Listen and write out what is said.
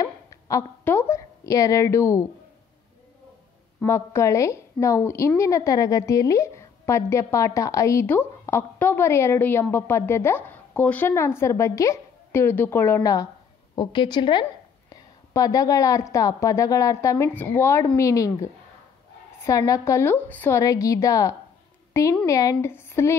October 2. ಮಕ್ಕಳೇ, ನಾವು ಇಂದಿನ ತರಗತಿಯಲ್ಲಿ ಪದ್ಯಪಾಠ 5 ಅಕ್ಟೋಬರ್ 2 ಎಂಬ ಪದ್ಯದ ಕ್ವಶನ್ ಆನ್ಸರ್ ಬಗ್ಗೆ ತಿಳಿದುಕೊಳ್ಳೋಣ. ಓಕೆ ಚಿಲ್ಡ್ರನ್, ಪದಗಳ ಅರ್ಥ. ಪದಗಳ ಅರ್ಥ means word meaning. ಸಣಕಲು ಸೊರಗಿದ, thin and slim.